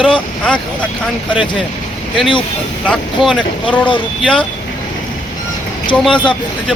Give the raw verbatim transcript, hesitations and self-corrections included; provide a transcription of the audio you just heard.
આંખ આડા કાન કરે છે. એની ઉપર લાખો અને કરોડો રૂપિયા ચોમાસા પહેલે જે.